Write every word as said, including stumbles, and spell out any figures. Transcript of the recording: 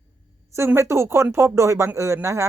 ซึ่งแม่ตู้ค้นพบโดยบังเอิญนะคะ